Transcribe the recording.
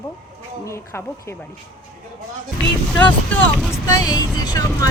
নিয়ে খাবো, খেয়ে বাড়ি। বিধ্বস্ত অবস্থায় এই যে সব।